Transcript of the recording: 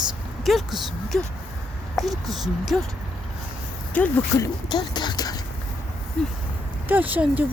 Gel kızım gel. Gel kızım gel. Gel bakalım. Gel gel gel. Gel sen de.